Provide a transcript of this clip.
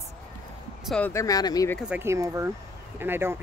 So they're mad at me because I came over and I don't